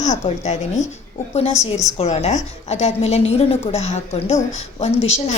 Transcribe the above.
ಹಾಕ್ಕೊಳ್ತಾ ಇದ್ದೀನಿ. ಉಪ್ಪನ್ನ ಸೇರಿಸ್ಕೊಳ್ಳೋಣ. ಅದಾದಮೇಲೆ ನೀರನ್ನು ಕೂಡ ಹಾಕ್ಕೊಂಡು ಒಂದು ವಿಷಲ್.